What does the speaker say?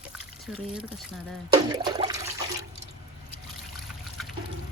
ചെറിയത് കഷ്ണല്ലേ.